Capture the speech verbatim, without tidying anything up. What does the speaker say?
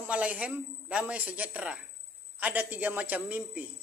Alaihem, damai sejahtera. Ada tiga macam mimpi.